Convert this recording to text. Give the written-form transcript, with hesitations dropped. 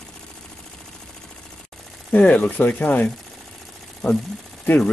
Yeah, it looks okay. I did a